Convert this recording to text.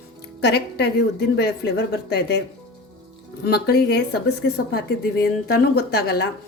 ಕರೆಕ್ಟಾಗಿ ಉದ್ದಿನಬೇಳೆ ಫ್ಲೇವರ್ ಬರ್ತಾಯಿದೆ. ಮಕ್ಕಳಿಗೆ ಸಬ್ಬಸಿಗೆ ಸೊಪ್ಪು ಹಾಕಿದ್ದೀವಿ ಅಂತಲೂ ಗೊತ್ತಾಗಲ್ಲ.